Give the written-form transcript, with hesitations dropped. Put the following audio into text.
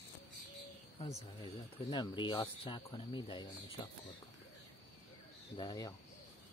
Az a helyzet, hogy nem riasztják, hanem ide jön, és akkor kap. De ja.